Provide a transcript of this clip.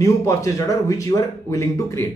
New purchase order which you are willing to create.